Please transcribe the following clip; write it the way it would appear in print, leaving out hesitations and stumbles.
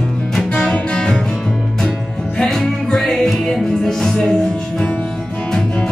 And gray indecision.